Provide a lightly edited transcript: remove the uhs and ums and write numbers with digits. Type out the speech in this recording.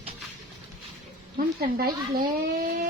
มันจังไดอีกแล้